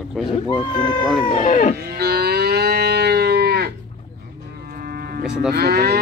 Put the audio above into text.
Coisa boa aqui de qualidade. Essa da frente ali.